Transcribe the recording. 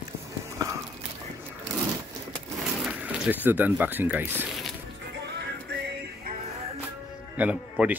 Let's do the unboxing, guys. Gonna pour this.